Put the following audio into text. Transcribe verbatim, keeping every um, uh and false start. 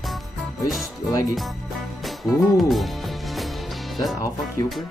Wish lagi. Ooh, is that Alpha Kyogre?